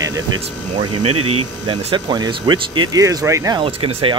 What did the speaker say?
And if it's more humidity than the set point is, which it is right now, it's going to say,